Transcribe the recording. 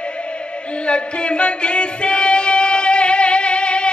لکھ منگسیں۔